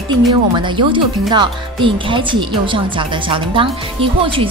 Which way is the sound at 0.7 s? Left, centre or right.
Centre.